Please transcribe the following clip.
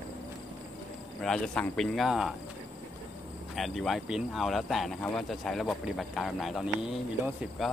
เวลาจะสั่งปริ้นก็ Add device print เอาแล้วแต่นะครับ ว่าจะใช้ระบบปฏิบัติการแบบไหน ตอนนี้ Windows 10 ก็